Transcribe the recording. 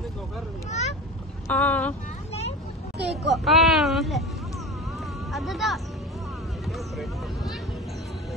ஆ. கேக்கும். ஆ. அதுதான்.